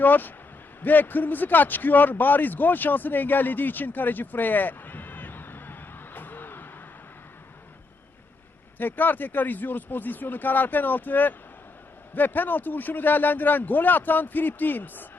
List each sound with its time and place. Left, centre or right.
0.0 s a man's voice: left
6.1 s a sound: left
8.8 s a man's voice: left